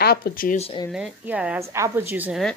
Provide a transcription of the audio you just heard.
Apple juice in it. Yeah, it has apple juice in it.